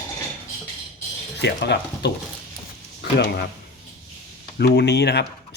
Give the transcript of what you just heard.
เสียบเข้ากับตูด เครื่องนะครับ รูนี้นะครับ